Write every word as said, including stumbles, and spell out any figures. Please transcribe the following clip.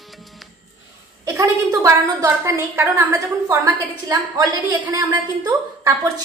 এখানে কিন্তু বাড়ানোর দরকার নেই, কারণ আমরা যখন ফর্মা কেটেছিলাম অলরেডি এখানে আমরা কিন্তু কাপড়।